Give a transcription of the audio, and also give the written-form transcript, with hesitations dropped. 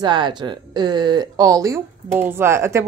Usar óleo, vou usar, até